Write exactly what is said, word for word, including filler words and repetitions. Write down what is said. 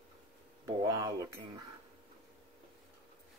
blah looking.